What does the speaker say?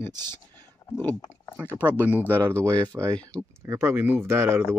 It's a little, I could probably move that out of the way if I could probably move that out of the